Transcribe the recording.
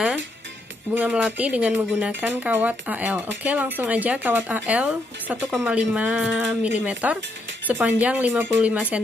Bunga melati dengan menggunakan kawat AL. Oke, langsung aja kawat AL 1,5 mm sepanjang 55 cm.